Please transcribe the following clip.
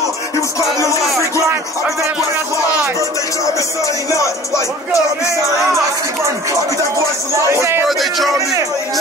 He was clapping the line, free grind. I be that boy alive. Birthday, Charmy, son, not. Like, Charmy, son, not free grind. I be that boy alive. Birthday, Charmy.